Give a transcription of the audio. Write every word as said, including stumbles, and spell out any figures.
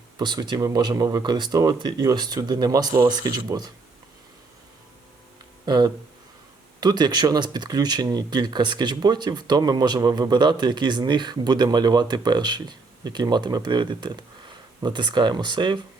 По суті, ми можемо використовувати і ось цю, де нема слова Sketchbot. Е, Тут, якщо у нас підключені кілька скетчботів, то ми можемо вибирати, який з них буде малювати перший, який матиме пріоритет. Натискаємо Save.